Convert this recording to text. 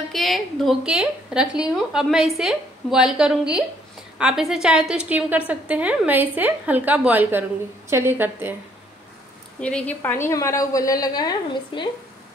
के धो के रख ली हूँ। अब मैं इसे बॉईल करूँगी। आप इसे चाहे तो स्टीम कर सकते हैं, मैं इसे हल्का बॉईल करूँगी। चलिए करते हैं। ये देखिए पानी हमारा उबलने लगा है। हम इसमें